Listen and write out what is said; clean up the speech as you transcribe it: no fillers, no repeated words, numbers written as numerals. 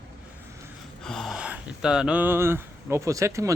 일단은 로프 세팅.